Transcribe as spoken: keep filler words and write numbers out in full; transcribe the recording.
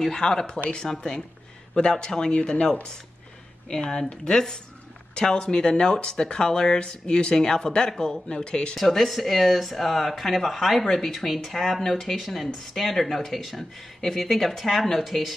You how to play something without telling you the notes. And this tells me the notes, the colors, using alphabetical notation. So this is uh, kind of a hybrid between tab notation and standard notation. If you think of tab notation,